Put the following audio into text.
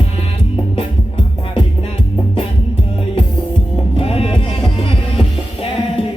3,000 ที่นั้นฉันเคยอยู่ แต่